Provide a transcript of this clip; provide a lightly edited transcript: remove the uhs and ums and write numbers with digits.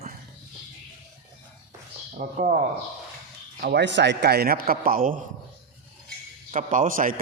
แล้วก็ เอาไว้ใส่ไก่นะครับ กระเป๋าใส่